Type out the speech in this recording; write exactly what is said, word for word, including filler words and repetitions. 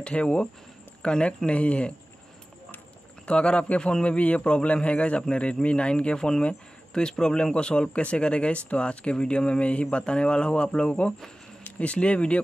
है वो कनेक्ट नहीं है। तो अगर आपके फ़ोन में भी ये प्रॉब्लम है गाइस अपने Redmi nine के फ़ोन में, तो इस प्रॉब्लम को सॉल्व कैसे करेगा गाइस, तो आज के वीडियो में मैं यही बताने वाला हूँ आप लोगों को। इसलिए वीडियो।